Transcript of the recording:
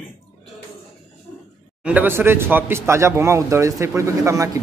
পাণ্ডবেশ্বরে 6 piece তাজা বোমা উদ্ধার হয়েছে, সেই পরিপ্রেক্ষিতে আপনার কি?